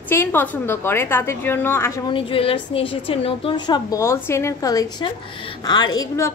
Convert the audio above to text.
Chain পছন্দ করে তাদের জন্য আশামণি জুয়েলার্স নিয়ে এসেছে নতুন সব বল চেনের কালেকশন। আর এগুলো।